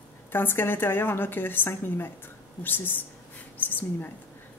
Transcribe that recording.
Tandis qu'à l'intérieur, on n'a que 5 mm ou 6 mm.